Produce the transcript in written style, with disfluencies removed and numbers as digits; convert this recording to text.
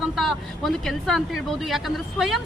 ಒಂದು ಕೆಲಸ ಅಂತ ಹೇಳ್ಬೋದು. ಯಾಕಂದ್ರೆ ಸ್ವಯಂ.